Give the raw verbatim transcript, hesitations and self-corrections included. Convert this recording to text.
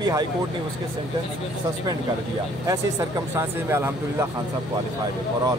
High court ने उसके sentence suspend कर दिया। ऐसी सर्कमस्टांसेस में अल्हम्दुलिल्लाह खान साहब क्वालिफाइड है फॉर ऑल।